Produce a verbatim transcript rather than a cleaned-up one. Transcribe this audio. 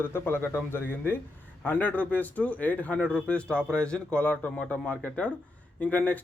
అయితే పలకటం జరిగింది. Hundred rupees to eight hundred rupees top price in Kolar tomato market. ఇంకా next.